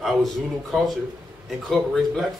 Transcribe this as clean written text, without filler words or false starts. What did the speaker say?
Our Zulu culture incorporates black.